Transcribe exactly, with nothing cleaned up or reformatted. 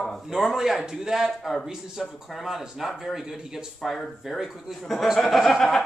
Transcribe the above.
Normally I do that. Uh, recent stuff with Claremont is not very good. He gets fired very quickly from books because he's not.